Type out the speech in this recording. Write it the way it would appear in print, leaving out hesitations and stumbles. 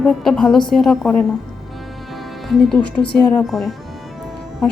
একটা ভালো চেহারা করে না, খালি দুষ্টু চেহারা করে। আর।